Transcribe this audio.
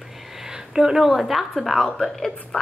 Don't know what that's about, but it's fine.